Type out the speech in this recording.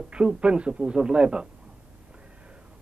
True principles of labour.